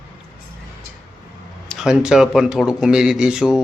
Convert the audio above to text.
હંચળ પણ થોડુંક ઉમેરી દઈશું.